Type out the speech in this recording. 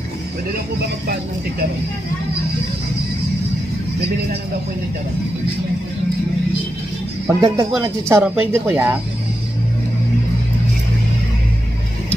Pwede daw po ba magpaad ng chicharon? Bibili na lang daw po yung chicharon. Pagdagdag ko ng chicharon, pwede kuya?